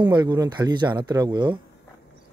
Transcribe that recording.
말고는 달리지 않았더라고요.